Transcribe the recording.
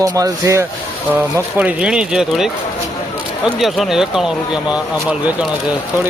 માલ છે. મગફળી ઝીણી છે થોડીક. 1191 રૂપિયામાં આ માલ વેચાણો છે. થોડી.